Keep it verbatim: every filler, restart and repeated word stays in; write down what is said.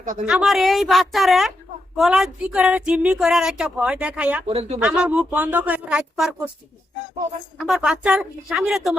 আমার এই বাচ্চারে গলা ই করে জিম্মি করে একটা ভয় দেখাইয়া আমার মুখ বন্ধ করে রাত পার করছি। আমার বাচ্চার স্বামীরে তো।